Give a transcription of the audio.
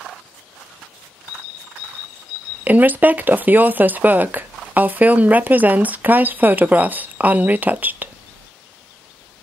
In respect of the author's work, our film represents Kai's photographs unretouched.